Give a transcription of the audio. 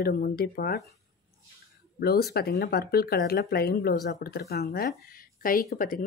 முந்தி part. Blouse பார்த்திங்கன்னா purple கலரில் ப்ளைன் ப்ளவுஸாக கொடுத்துருக்காங்க. கைக்கு பார்த்திங்கன்னா.